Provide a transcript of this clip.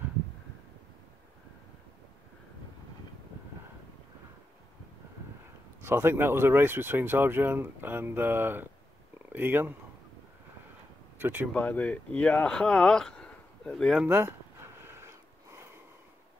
So I think that was a race between Torbjørn and Egon, judging by the yaha at the end there.